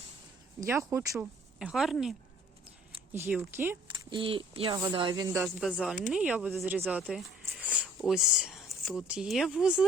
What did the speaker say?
Я хочу гарні гілки. І я гадаю, він дасть базальний. Я буду зрізати. Ось тут є вузли.